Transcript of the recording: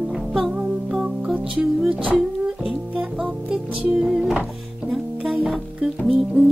ポンポコチューチュー笑顔でチュー、仲良くみん。